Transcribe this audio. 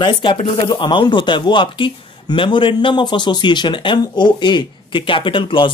Capital का जो amount होता है वो आपकी memorandum of association MOA के कैपिटल क्लॉज।